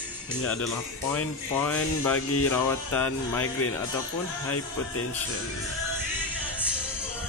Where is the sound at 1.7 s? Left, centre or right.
Centre.